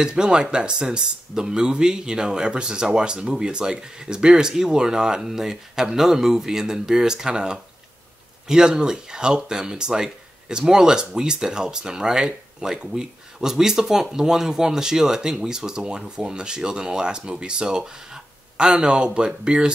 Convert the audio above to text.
It's been like that since the movie, you know, ever since I watched the movie. It's like, is Beerus evil or not? And they have another movie, and then Beerus kind of, he doesn't really help them. It's like, it's more or less Whis that helps them, right? Like, was Whis the one who formed the shield? I think Whis was the one who formed the shield in the last movie. So, I don't know, but Beerus